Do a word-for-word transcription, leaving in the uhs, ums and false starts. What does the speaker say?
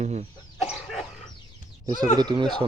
हे सगळे तुम्ही.